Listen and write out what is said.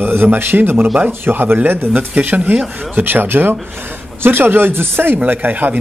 The machine, the monobike, you have a LED notification here, the charger. The charger is the same like I have in